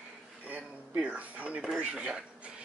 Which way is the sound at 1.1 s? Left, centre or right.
Right.